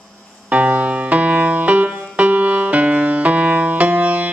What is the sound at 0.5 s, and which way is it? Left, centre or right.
Music, right.